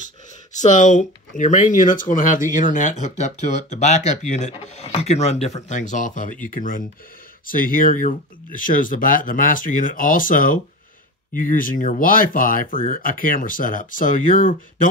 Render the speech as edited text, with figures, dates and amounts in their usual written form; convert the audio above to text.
So your main unit's going to have the internet hooked up to it. The backup unit, you can run different things off of it. You can run, see here, it shows the master unit. Also, you're using your Wi-Fi for a camera setup. So you don't